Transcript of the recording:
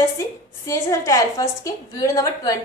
CHSL tier first के video number